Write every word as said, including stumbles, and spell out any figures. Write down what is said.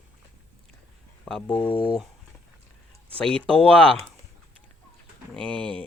ปลาบู สี่ตัว นี่